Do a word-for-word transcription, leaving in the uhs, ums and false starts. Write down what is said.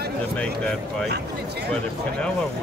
to make that fight. But if Canelo